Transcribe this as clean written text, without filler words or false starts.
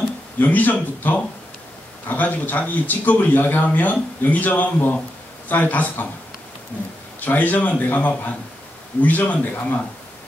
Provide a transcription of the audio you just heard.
영의정부터 가가지고 자기 직급을 이야기하면 영의정은 뭐 쌀 5가마, 좌의정은 4가마 반, 우의정은 4가마.